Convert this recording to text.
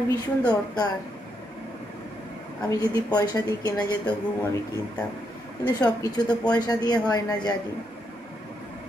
ভীষণ দরকার। আমি যদি পয়সা দিয়ে কেনা যেত ঘুম আমি কিনতাম, কিন্তু সব কিছু তো পয়সা দিয়ে হয় না জানি।